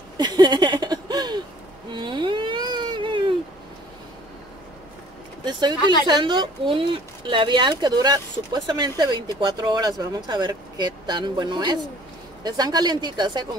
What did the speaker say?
Estoy utilizando un labial que dura supuestamente 24 horas. Vamos a ver qué tan bueno es. Están calientitas, ¿eh? Con